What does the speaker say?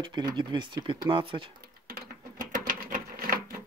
Впереди 215.